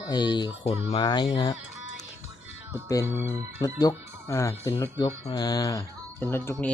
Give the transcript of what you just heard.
ไอ้ขนไม้นะ จะเป็นรถยก เป็นรถยก เป็นรถยกนี่